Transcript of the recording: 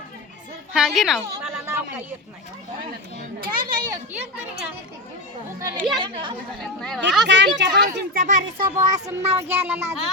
हा, घे नाव. इतका आमच्या भाऊजींचा भारी स्वभाव असून नाव घ्यायला लाज.